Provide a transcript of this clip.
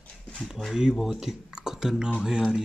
भाई बहुत ही खतरनाक है यार ये।